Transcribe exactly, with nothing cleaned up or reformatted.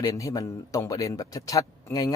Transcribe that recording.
เด็นให้มันตรงประเด็นแบบชัดๆง่ายๆ